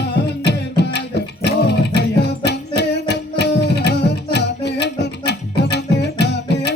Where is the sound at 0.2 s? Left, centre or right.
Left.